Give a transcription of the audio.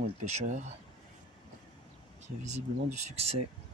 Et le pêcheur qui a visiblement du succès.